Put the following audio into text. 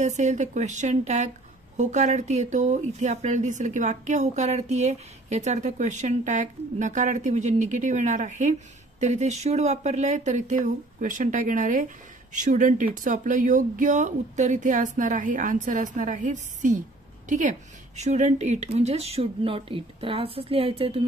असेल तर question tag होकारार्थी येतो. इथे आपल्याला दिसेल की वाक्य होकारार्थी आहे, याचा अर्थ क्वेश्चन टॅग नकारार्थी म्हणजे निगेटिव्ह येणार आहे. तर इथे शुड वापरलंय, तर इथे क्वेश्चन टॅग येणार आहे shouldn't it. So आपलं योग्य उत्तर इथे असणार आहे, आन्सर असणार आहे सी. ठीक आहे, शुडंट it म्हणजे should not it. तर असंच लिहायचंय तुम्ही.